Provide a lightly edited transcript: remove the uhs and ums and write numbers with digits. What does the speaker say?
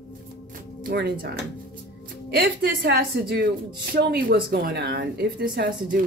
Morning time. If this has to do, show me what's going on. If this has to do